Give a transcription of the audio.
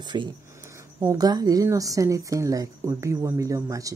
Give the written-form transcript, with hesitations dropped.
Free. Oga, did you not see anything like Obi 1 million March?